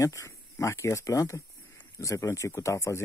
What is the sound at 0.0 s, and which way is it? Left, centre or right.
Speech, left.